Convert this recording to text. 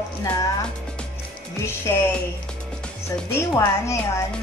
Na Vichy. So, day 1 ngayon.